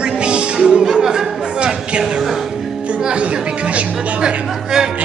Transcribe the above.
Everything's going to work together for good because you love him.